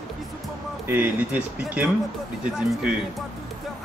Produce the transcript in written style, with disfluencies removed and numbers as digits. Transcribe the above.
E li te esplike m, li te di m ke.